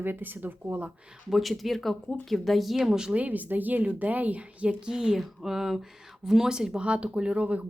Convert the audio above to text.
Дивитися довкола. Бо четвірка кубків дає можливість, дає людей, які вносять багато кольорових.